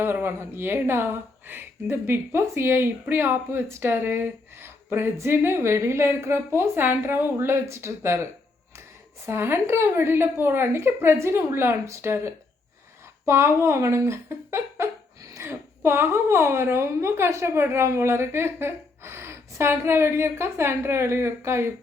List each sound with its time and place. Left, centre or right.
0.0 s speech: right
9.2 s speech: right
15.2 s a sound: right
15.4 s speech: right